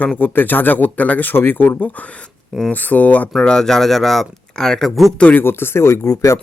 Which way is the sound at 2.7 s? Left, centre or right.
Left.